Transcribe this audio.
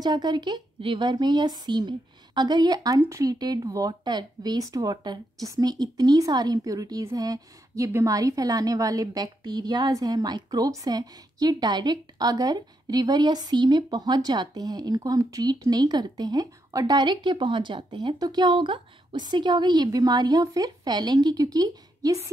जा करके रिवर में या सी में। अगर ये untreated water, waste water जिसमें इतनी सारी इम्प्योरिटीज़ हैं, ये बीमारी फैलाने वाले बैक्टीरियाज हैं, माइक्रोब्स हैं, ये डायरेक्ट अगर रिवर या सी में पहुंच जाते हैं, इनको हम ट्रीट नहीं करते हैं और डायरेक्ट ये पहुंच जाते हैं, तो क्या होगा, उससे क्या होगा, ये बीमारियां फिर फैलेंगी, क्योंकि ये